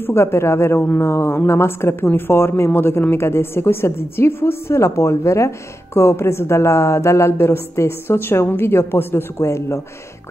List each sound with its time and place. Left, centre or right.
0.0 s speech: left